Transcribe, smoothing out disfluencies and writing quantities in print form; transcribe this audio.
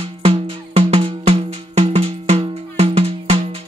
(no speech)